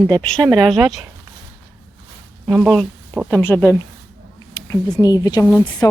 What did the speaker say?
Będę przemrażać, no bo potem, żeby z niej wyciągnąć sok.